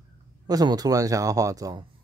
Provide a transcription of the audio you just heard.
为什么突然想要化妆？